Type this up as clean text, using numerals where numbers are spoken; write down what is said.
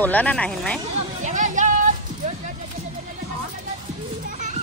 แล้วนั่นน่ะเห็นไหม